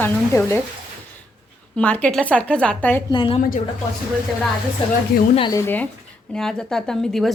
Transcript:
आणून ठेवले. मार्केटला सारखं जाता येत नाही ना, मग जेवढं पॉसिबल तेवढं आजच सगळं घेऊन आलेले आहे. आणि आज आता आता मी दिवस.